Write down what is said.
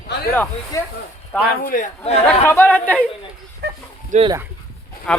ચલો. ખબર જ નહીં. જોઈ લે. આ.